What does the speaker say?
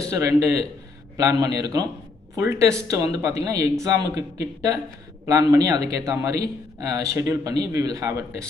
ரெண்டு பிளான் பண்ணியிருக்கிறோம். Full test வந்து பார்த்திங்கன்னா எக்ஸாமுக்கு கிட்ட பிளான் பண்ணி அதுக்கேற்ற மாதிரி ஷெட்யூல் பண்ணி we will have a test.